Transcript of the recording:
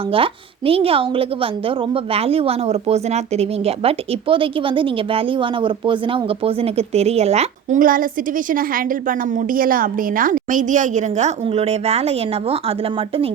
நீங்கள் அவங்களுக்கு வந்து ரொம்ப வேல்யூவான ஒரு பர்சனாக தெரிவிங்க. பட் இப்போதைக்கு வந்து நீங்கள் வேல்யூவான ஒரு பர்சனாக உங்கள் பர்சனுக்கு தெரியலை. உங்களால் சுச்சுவேஷனை ஹேண்டில் பண்ண முடியலை அப்படின்னா அமைதியாக இருங்க. உங்களுடைய வேலை என்னவோ அதில் மட்டும் நீங்கள்.